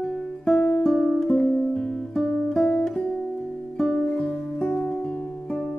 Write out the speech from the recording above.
(no speech)